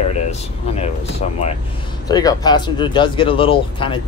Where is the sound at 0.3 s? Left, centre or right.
Left.